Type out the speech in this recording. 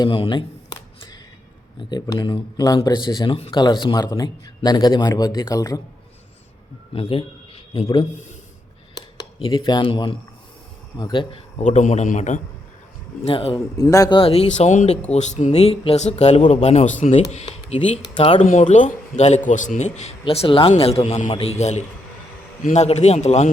ఏమేమి ఉన్నాయి. ఓకే, ఇప్పుడు నేను లాంగ్ ప్రెస్ చేశాను, కలర్స్ మారుతున్నాయి, దానికి అదే మారిపోద్ది కలరు. ఓకే, ఇప్పుడు ఇది ఫ్యాన్ 1. ఓకే, 1 3 అనమాట. ఇందాక అది సౌండ్ ఎక్కువ వస్తుంది, ప్లస్ గాలి కూడా బాగానే వస్తుంది. ఇది థర్డ్ మోడ్లో గాలి ఎక్కువ వస్తుంది, ప్లస్ లాంగ్ వెళ్తుంది అనమాట ఈ గాలి. ఇందాకటిది అంత లాంగ్.